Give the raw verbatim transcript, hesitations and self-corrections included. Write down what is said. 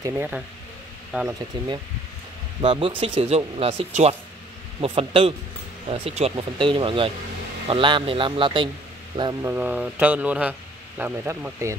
Xăng ti mét ha, ba mươi lăm xăng ti mét. Và bước xích sử dụng là xích chuột một phần tư, à, xích chuột một phần tư nha mọi người. Còn lam thì lam latin, lam uh, trơn luôn ha. Lam này rất mắc tiền.